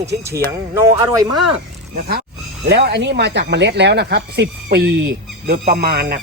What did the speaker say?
เฉียงๆหนออร่อยมากนะครับ แล้วอันนี้มาจากเมล็ดแล้วนะครับ10 ปีโดยประมาณนะ